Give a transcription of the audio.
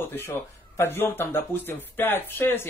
Еще подъем там, допустим, в 5, в 6.